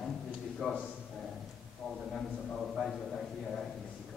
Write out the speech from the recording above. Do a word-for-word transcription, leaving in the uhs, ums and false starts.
Just because uh, all the members of our parish that are here are Mexico.